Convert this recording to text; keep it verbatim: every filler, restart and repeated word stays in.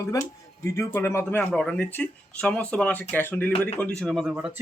দিবেন। ভিডিও কলের মাধ্যমে আমরা অর্ডার নিচ্ছি। সমস্ত বাংলাদেশে cash on delivery কন্ডিশনের মাধ্যমে পাঠাচ্ছি।